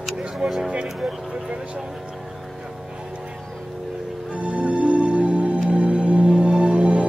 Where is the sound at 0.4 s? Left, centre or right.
Centre.